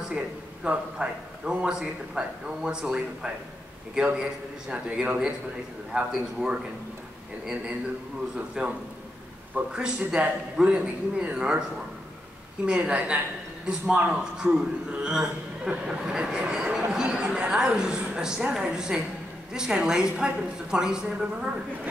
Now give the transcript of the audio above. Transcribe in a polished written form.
To get, call it the pipe. No one wants to get the pipe. No one wants to lay the pipe and get all the exposition out there, get all the explanations of how things work and the rules of the film. But Chris did that brilliantly. He made it an art form. He made it like, this model is crude. And I was just astounded. I was just saying, this guy lays pipe, and it's the funniest thing I've ever heard.